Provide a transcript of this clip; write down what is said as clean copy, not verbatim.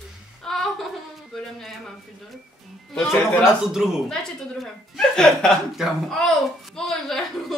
Oh, podľa mňa ja mám fidorku. Počkaj, teraz tú druhú. Dajte to druhé. Kámo. Oh, bože.